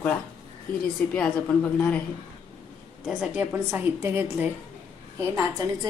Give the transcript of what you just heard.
ढोकळा ही recipe आज आपण बघणार आहे. त्यासाठी आपण साहित्य घेतलं आहे. हे नाचणीचं.